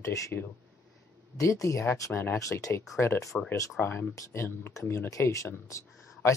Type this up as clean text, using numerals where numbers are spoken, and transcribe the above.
Issue. Did the Axeman actually take credit for his crimes in communications? I